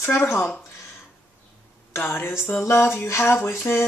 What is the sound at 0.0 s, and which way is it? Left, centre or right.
Music, left.